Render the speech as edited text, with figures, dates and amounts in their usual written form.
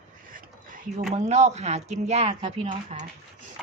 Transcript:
อยู่เมืองนอกหากินยากค่ะพี่น้องค่ะ